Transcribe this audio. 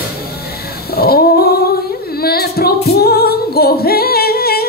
Hoy me propongo ver.